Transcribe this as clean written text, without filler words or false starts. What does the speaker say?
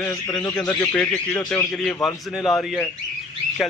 परिंदों के अंदर जो पेट के कीड़े होते हैं उनके लिए वर्म्स नील आ रही है।